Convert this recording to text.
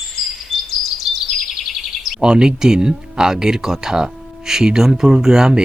অনেকদিন আগের কথা, সিদনপুর গ্রামে।